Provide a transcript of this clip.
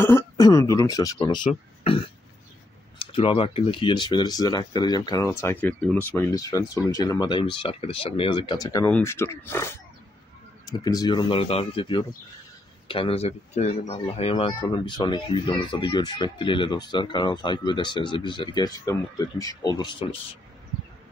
Durum söz konusu. Turabi hakkındaki gelişmeleri sizlere aktaracağım. Kanalı takip etmeyi unutmayın lütfen. Sonuncu eleman adayımız arkadaşlar ne yazık ki Atakan olmuştur. Hepinizi yorumlara davet ediyorum. Kendinize dikkat edin. Allah'a emanet olun. Bir sonraki videomuzda da görüşmek dileğiyle dostlar. Kanalı takip ederseniz de bizleri gerçekten mutlu etmiş olursunuz.